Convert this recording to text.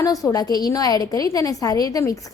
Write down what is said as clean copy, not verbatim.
Soda કે ઈનો add કરી તેને સારી રીતે મિક્સ.